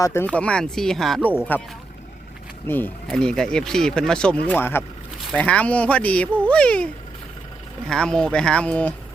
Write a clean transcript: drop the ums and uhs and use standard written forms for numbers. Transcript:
ถึงประมาณ4-5 โลครับ นี่ อันนี้ก็ FC เพิ่นมาส้มงัวครับ ไปหาหมูพอดีอุ้ย ไปหาหมูไปหาหมู